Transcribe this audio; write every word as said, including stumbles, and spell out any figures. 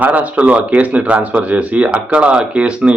మహారాష్ట్రలో ఆ కేసుని ట్రాన్స్ఫర్ చేసి అక్కడ ఆ కేసుని.